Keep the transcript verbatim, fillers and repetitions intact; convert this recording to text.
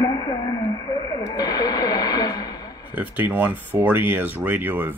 fifteen one forty is Radio.